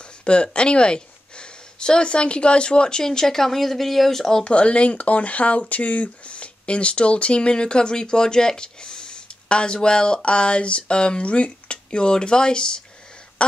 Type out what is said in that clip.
But anyway, so thank you guys for watching. Check out my other videos. I'll put a link on how to install TeamWin Recovery Project, as well as root your device.